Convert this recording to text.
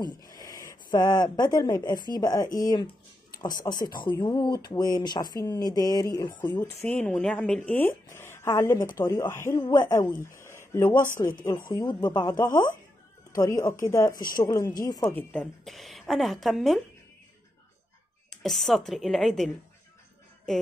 فبدل ما يبقى فيه بقى إيه قصقصة خيوط ومش عارفين نداري الخيوط فين ونعمل إيه، هعلمك طريقة حلوة قوي لوصلة الخيوط ببعضها، طريقة كده في الشغل نظيفة جدا. أنا هكمل السطر العدل.